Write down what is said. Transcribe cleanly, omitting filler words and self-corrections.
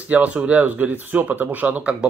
Я вас уверяю, сгорит все, потому что оно как бы.